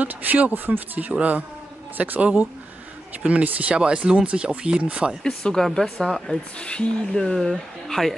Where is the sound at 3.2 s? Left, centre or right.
Right.